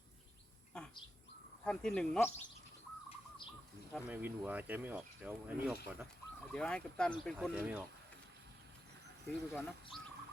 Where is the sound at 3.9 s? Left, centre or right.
Centre.